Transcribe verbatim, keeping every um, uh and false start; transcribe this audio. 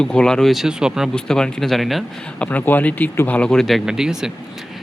ঘোলা রয়েছে, সো আপনারা বুঝতে পারেন কিনা জানি না, আপনার কোয়ালিটি একটু ভালো করে দেখবেন, ঠিক আছে।